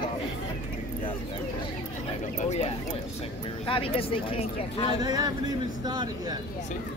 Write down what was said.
I know, that's my point. I'm saying, where is Probably because they can't get out. Yeah, they haven't even started yet. See?